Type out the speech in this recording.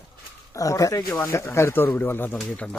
പുറത്തേക്ക് വന്നിട്ടുണ്ട്. കരുത്തോടു കൂടി വളരാൻ തുടങ്ങിയിട്ടുണ്ട്.